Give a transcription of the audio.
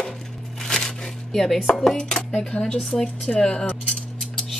Yeah, basically, I kind of just like to